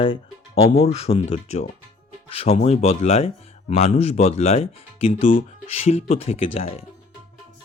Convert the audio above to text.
অমর সৌন্দর্য। সময় বদলায়, মানুষ বদলায়, কিন্তু শিল্প থেকে যায়।